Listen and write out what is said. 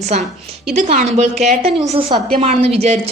ഇത് കാണുമ്പോൾ കേട്ട ന്യൂസ് സത്യമാണെന്ന് വിചാരിച്ചു.